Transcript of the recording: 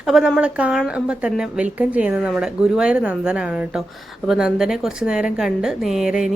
അപ്പോൾ നമ്മൾ കാണുമ്പോൾ തന്നെ welcome ചെയ്യുന്നത് നമ്മുടെ ഗുരുവായൂർ നന്ദനാണ് കേട്ടോ. അപ്പോൾ നന്ദനെ കുറച്ച് നേരം കണ്ട് നേരെ ഇനി